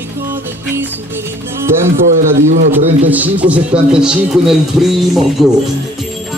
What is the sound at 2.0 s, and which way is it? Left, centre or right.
Speech, right.